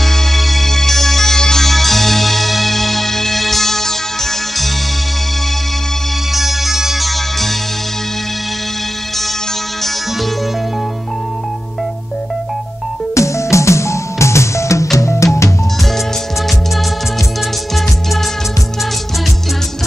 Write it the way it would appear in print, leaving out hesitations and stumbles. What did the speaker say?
(no speech)